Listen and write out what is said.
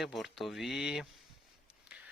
Бортові.